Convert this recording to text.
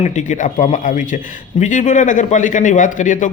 Ticket આપવામાં આવી છે. વિજયપુરા નગરપાલિકાની વાત કરીએ તો.